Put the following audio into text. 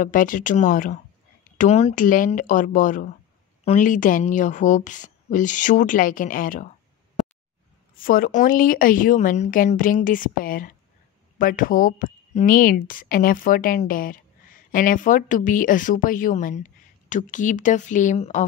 A better tomorrow. Don't lend or borrow. Only then your hopes will shoot like an arrow. For only a human can bring despair, but hope needs an effort and dare, an effort to be a superhuman, to keep the flame of